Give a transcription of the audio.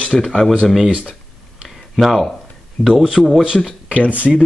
It, I was amazed. Now, those who watch it can see the